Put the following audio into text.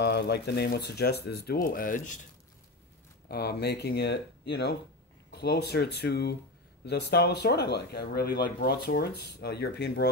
Like the name would suggest, is dual-edged, making it, you know, closer to the style of sword I like. I really like broadswords, European.